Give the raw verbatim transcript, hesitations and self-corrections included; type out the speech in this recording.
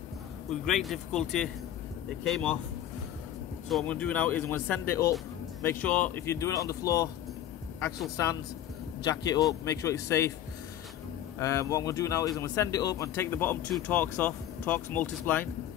With great difficulty, it came off. So what I'm gonna do now is I'm gonna send it up. Make sure if you're doing it on the floor, axle stands, jack it up, make sure it's safe. Um, what I'm gonna do now is I'm gonna send it up and take the bottom two Torx off, Torx multi-spline.